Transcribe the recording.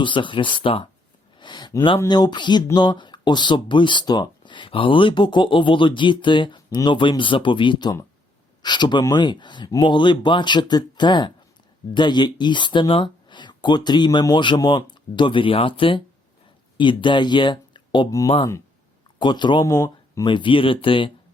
Ісуса Христа. Нам необхідно особисто глибоко оволодіти новим заповітом, щоби ми могли бачити те, де є істина, котрій ми можемо довіряти, і де є обман, котрому ми вірити.